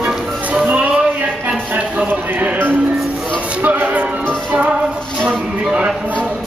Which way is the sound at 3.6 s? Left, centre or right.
Right.